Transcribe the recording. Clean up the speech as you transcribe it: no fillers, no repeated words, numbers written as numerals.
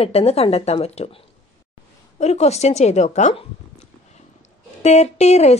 പെട്ടെന്ന് കണ്ടെത്താൻ പറ്റും. ഒരു ക്വസ്റ്റ്യൻ ചെയ്ത് നോക്കാം. 30 raise